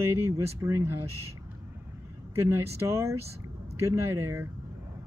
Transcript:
Lady whispering hush. Good night, stars. Good night, air.